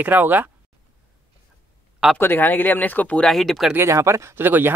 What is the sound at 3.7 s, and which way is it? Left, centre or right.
Speech, right.